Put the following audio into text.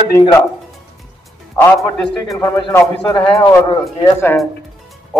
ढींगरा, आप district information officer हैं और केएस हैं।